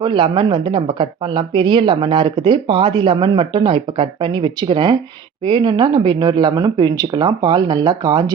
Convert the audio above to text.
இப்போ லெமன் வந்து நம்ம கட் பண்ணலாம். பெரிய லெமனாக இருக்குது. பாதி லெமன் மட்டும் நான் இப்போ கட் பண்ணி வச்சுக்கிறேன். வேணும்னா நம்ம இன்னொரு லெமனும் பிழிஞ்சிக்கலாம். பால் நல்லா காஞ்சி.